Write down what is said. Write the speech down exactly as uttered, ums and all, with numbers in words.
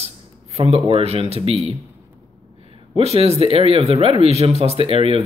from the origin to B, which is the area of the red region plus the area of